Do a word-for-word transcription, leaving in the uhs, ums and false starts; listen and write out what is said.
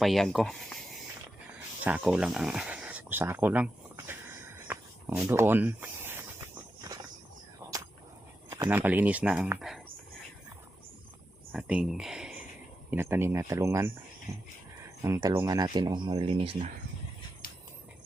Payag ko. Sako lang ang sako-sako lang. O, doon na malinis na ang ating tinatanim na talungan. Ang talungan natin, oh, malinis na.